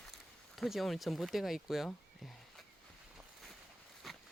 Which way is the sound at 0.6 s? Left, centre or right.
Centre.